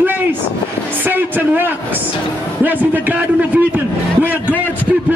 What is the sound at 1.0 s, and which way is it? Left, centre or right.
A man's voice, right.